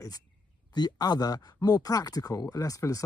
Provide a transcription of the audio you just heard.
It's the other, more practical, less philosophical.